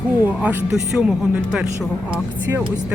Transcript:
Аж до 7.01 акція. Ось.